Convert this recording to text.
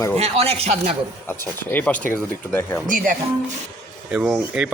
হ্যাঁ, অনেক সাধনা গরু। আচ্ছা আচ্ছা, এই পাশ থেকে যদি একটু দেখে আমরা। জি, দেখান। এবং এই।